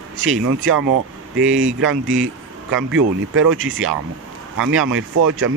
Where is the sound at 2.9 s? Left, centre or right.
Right.